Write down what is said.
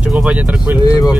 Ci compagnia tranquillo. Sì, va.